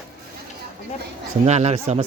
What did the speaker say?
สัญญาณแล้วก็สิเอามา